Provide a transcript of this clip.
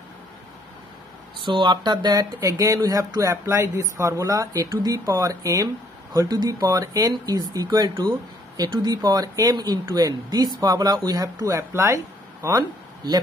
So after that again we have to apply this formula, a to the power m whole to the power n is equal to a to the power m into n. This formula we have to apply on left.